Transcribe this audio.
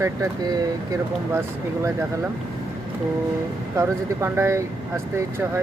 সাইডটা কীরকম বাস এগুলাই দেখালাম। তো কারো যদি পান্ডায় আসতে ইচ্ছা হয়।